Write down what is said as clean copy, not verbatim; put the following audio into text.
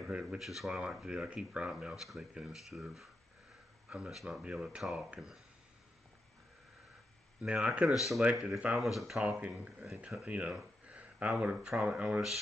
Which is what I like to do. I keep right mouse clicking instead of, I must not be able to talk. And now I could have selected, if I wasn't talking, you know, I would have